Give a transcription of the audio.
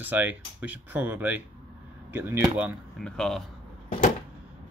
To say we should probably get the new one in the car.